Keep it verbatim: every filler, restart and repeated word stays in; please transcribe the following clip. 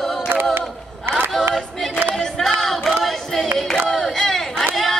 А пусть меня с тобой живет, а я.